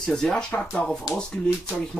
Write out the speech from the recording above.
Ja sehr stark darauf ausgelegt, sage ich mal,